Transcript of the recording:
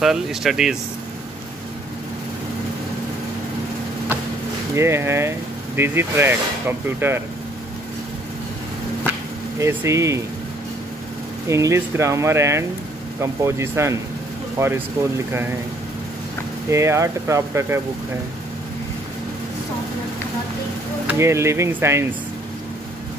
Studies. ये है Digitrack computer, ACE English grammar and composition for school लिखा है। ये आर्ट क्राफ्ट का बुक है। ये लिविंग साइंस।